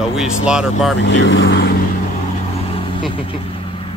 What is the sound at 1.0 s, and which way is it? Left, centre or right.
Speech, left.